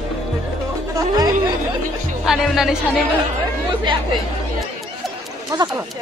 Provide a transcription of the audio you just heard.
आनै मोनानै सानैबो। मा जाखो?